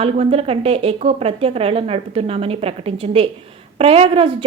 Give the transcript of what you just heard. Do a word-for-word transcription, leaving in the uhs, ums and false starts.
నాలుగు వందల కంటే ఎక్కువ ప్రత్యేక రైళ్లను నడుపుతున్నామని ప్రకటించింది. ప్రయాగ్రాజ్.